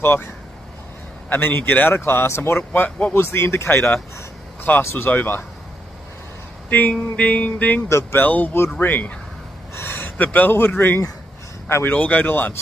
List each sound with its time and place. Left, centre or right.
0.0 s speech: left
1.3 s speech: left
6.7 s a sound: left
9.8 s speech: left